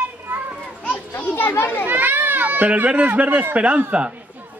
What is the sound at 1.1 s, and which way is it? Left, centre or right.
Children playing, left.